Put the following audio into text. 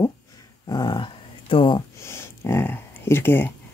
또 이렇게.